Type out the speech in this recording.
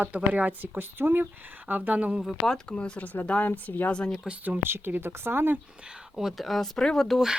Варіацій костюмів. А в даному випадку ми ось розглядаємо ці в'язані костюмчики від Оксани. От, з приводу